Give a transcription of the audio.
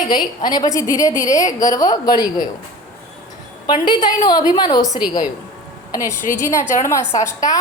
ગઈ અને પછી ધીરે ધીરે ગર્વ ગળી ગયો. પંડિતાઈનું અભિમાન ઓસરી ગયું અને શ્રીજીના ચરણમાં સાષ્ટાંગ.